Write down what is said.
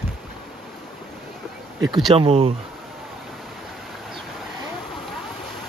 Escuchamos.